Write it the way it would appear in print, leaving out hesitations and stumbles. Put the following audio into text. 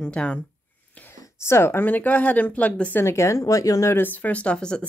Down. So I'm going to go ahead and plug this in again. What you'll notice first off is that the